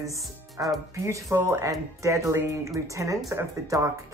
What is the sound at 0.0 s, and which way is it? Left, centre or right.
Speech, right.